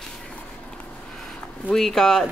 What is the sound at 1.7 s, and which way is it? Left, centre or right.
Speech, centre.